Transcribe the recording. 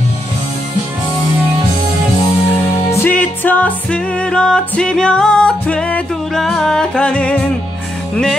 지쳐 쓰러지며 되돌아가는 내.